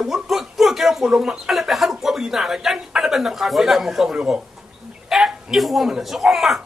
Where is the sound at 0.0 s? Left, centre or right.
Centre.